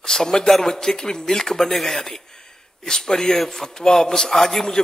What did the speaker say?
समझदार बच्चे की भी मिल्क बनेगा या नहीं, इस पर यह फतवा बस आज ही मुझे।